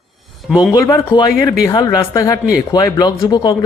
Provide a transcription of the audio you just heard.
মঙ্গলবার খোয়াইয়ের বেহাল রাস্তাঘাট নিয়ে খোয়াই ব্লক যুব কংগ্রেস।